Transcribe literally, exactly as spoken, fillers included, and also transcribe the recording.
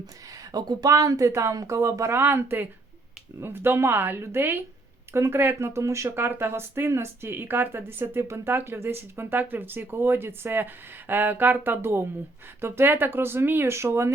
окупанти, там, колаборанти в дома людей. Конкретно, тому що карта гостинності і карта десяти пентаклів, десять пентаклів в цій колоді — це е, карта дому. Тобто я так розумію, що вони.